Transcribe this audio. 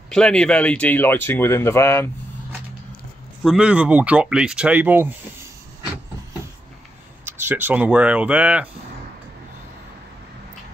Plenty of LED lighting within the van. Removable drop leaf table. Sits on the rail there.